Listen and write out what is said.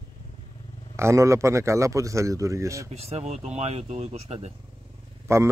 Αν όλα πάνε καλά, πότε θα λειτουργήσει; Πιστεύω το Μάιο του 25. Πάμε.